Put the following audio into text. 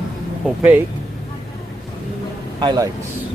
Opaque highlights.